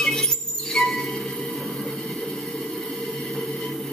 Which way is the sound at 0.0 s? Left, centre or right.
Centre.